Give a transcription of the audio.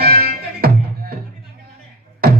அப்படி.